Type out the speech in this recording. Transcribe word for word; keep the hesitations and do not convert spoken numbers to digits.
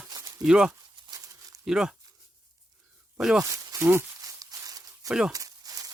이리 와. 이리 와. 빨리 와. 응. 빨리 와.